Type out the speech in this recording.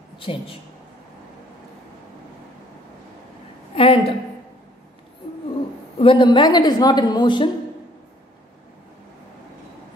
change. And when the magnet is not in motion,